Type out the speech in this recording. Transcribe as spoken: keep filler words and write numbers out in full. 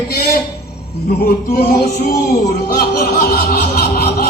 থেকে নতুন অসুর।